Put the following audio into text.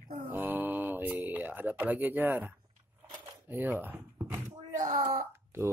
Oh iya, ada apa lagi, Jar? Ayo. Tuh.